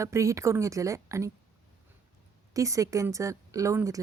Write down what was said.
Preheat करून घेतलेलं आहे आणि 30 सेकंदचं लावून घेतलेलं.